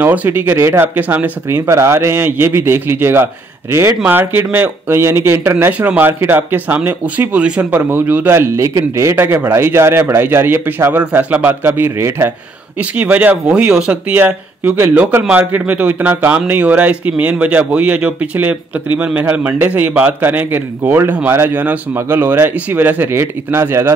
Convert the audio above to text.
और सिटी के रेट आपके सामने स्क्रीन पर आ रहे हैं, ये भी देख लीजिएगा। रेट मार्केट में यानी कि इंटरनेशनल मार्केट आपके सामने उसी पोजीशन पर मौजूद है, लेकिन रेट आगे बढ़ाई जा रही है, बढ़ाई जा रही है। पेशावर और फैसलाबाद का भी रेट है, इसकी वजह वही हो सकती है क्योंकि लोकल मार्केट में तो इतना काम नहीं हो रहा है। इसकी मेन वजह वही है जो पिछले तकरीबन मेरे ख्याल मंडे से ये बात कर रहे हैं कि गोल्ड हमारा जो है ना स्मगल हो रहा है, इसी वजह से रेट इतना ज़्यादा।